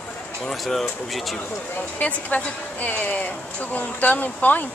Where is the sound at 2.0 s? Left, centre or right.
Left.